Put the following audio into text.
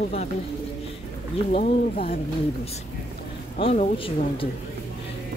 Vibing, you low vibing neighbors. I don't know what you're gonna do.